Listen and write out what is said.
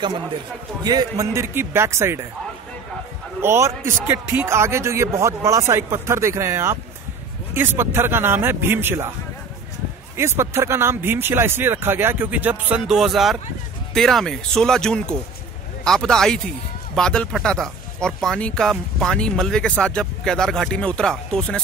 का मंदिर, ये मंदिर की बैक साइड है और इसके ठीक आगे जो ये बहुत बड़ा सा एक पत्थर देख रहे हैं आप, इस पत्थर का नाम है भीमशिला। इस पत्थर का नाम भीमशिला इसलिए रखा गया क्योंकि जब सन 2013 में 16 जून को आपदा आई थी, बादल फटा था और पानी मलबे के साथ जब केदार घाटी में उतरा तो उसने